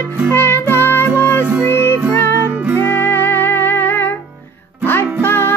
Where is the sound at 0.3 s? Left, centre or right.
Left.